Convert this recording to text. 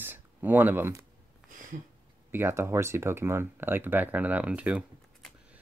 One of them. We got the horsey Pokemon. I like the background of that one too.